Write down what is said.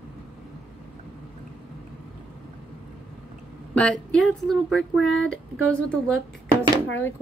But yeah, it's a little brick red. It goes with the look, goes with Harley.